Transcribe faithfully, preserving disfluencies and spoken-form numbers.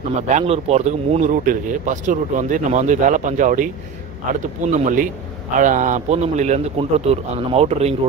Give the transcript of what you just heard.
நம்ம பெங்களூர் போகிறதுக்கு மூணு ரூட் இருக்குது. ஃபஸ்ட்டு ரூட் வந்து நம்ம வந்து வேலப்பஞ்சாவடி, அடுத்து பூந்தமல்லி, பூந்தமல்லியிலேருந்து குன்றத்தூர், அந்த நம்ம outer ring road.